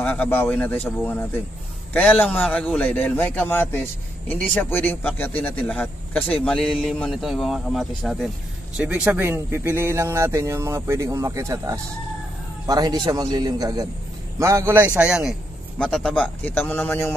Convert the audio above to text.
Makakabawi na tayo sa bunga natin. Kaya lang mga kagulay, dahil may kamatis, hindi siya pwedeng pakyatin natin lahat. Kasi malililiman ito yung mga kamatis natin. So ibig sabihin, pipiliin lang natin yung mga pwedeng umakyat sa taas para hindi siya maglilim kaagad. Mga gulay, sayang eh. Matataba. Kita mo naman yung